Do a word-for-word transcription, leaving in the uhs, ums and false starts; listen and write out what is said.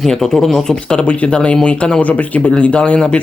Nie, to trudno, subskrybujcie dalej mój kanał, żebyście byli dalej na bieżąco.